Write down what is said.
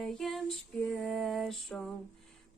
Śpieszą.